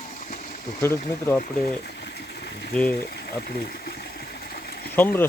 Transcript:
તો ખેડૂત મિત્રો, આપણે જે આપણું સમરસ.